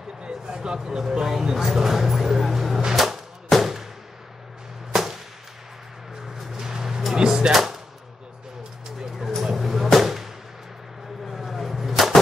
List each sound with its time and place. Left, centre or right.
0.2 s speech: right; by 2.8 s centre
3.0 s music: centre
4.9 s a sound: centre
6.2 s music: centre
9.4 s music: centre
9.9 s artillery fire: centre
11.2 s vehicle: centre